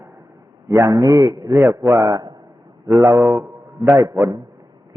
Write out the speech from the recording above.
อย่างนี้เรียกว่า เราได้ผล